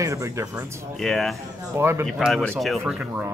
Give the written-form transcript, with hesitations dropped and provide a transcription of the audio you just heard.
Made a big difference. Yeah. Well, I've been playing this You probably would have killed me. all freaking wrong.